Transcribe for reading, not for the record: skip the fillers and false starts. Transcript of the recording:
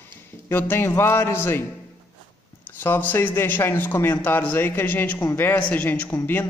Eu tenho vários aí. Só vocês deixarem nos comentários aí que a gente conversa, a gente combina.